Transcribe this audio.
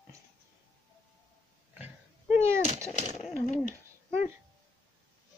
Нет.